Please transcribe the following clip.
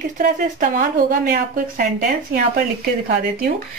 किस तरह से इस्तेमाल होगा मैं आपको एक सेंटेंस यहाँ पर लिख के दिखा देती हूँ।